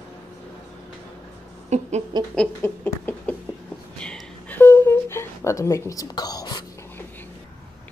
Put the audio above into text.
About to make me some coffee.